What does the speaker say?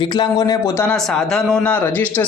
વિકલાંગોને પોતાના સાધનોના રજિસ્ટ્રેશન.